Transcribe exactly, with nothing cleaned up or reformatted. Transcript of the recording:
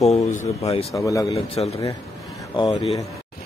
Pose भाई साहब अलग अलग चल रहे हैं। और ये।